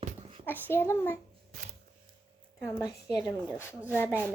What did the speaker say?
Başlayalım mı? Tamam, başlayalım diyorsunuz ve ben.